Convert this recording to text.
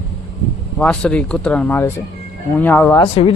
વાસરી કૂતરાને મારે છે. હું અહીંયા વાસરી.